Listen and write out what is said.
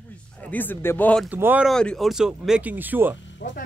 This is the borehole tomorrow, also making sure.